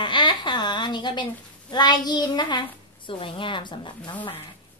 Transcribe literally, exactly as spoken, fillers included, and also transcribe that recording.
อาหารอันนี้ก็เป็นลายยีนนะคะ สวยงามสำหรับน้องหมา